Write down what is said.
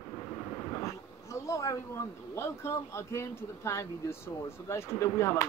Hello everyone, welcome again to the Time Video Source. So guys, today we have a